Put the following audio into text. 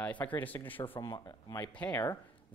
If I create a signature from my pair,